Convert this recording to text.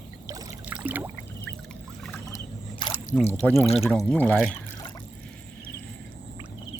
ยุ่งกับพ่อยุ่งเลยพี่น้องยุ่งหลาย